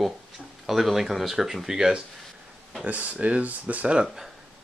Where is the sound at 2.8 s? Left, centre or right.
Right.